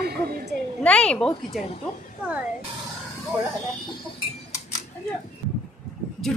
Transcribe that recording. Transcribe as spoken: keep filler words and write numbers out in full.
नहीं, बहुत कीचड़ है तू।